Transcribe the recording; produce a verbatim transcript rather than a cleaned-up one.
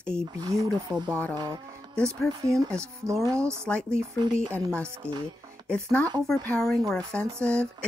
A beautiful bottle. This perfume is floral, slightly fruity, and musky. It's not overpowering or offensive.